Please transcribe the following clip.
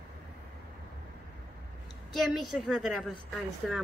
Και μην ξεχνάτε να αριστερά.